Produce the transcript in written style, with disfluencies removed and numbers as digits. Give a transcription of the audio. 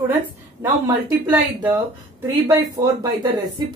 Students, now multiply the 3 by 4 by the reciprocal.